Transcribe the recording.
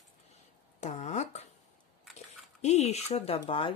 Так. И еще добавим.